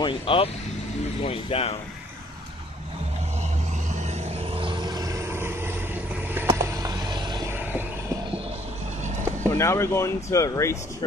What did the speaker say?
Going up, he was going down. So now we're going to race.